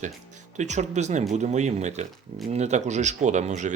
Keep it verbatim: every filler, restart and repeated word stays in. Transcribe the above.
То й чорт би з ним, будемо їм мити. Не так уже й шкода, ми вже.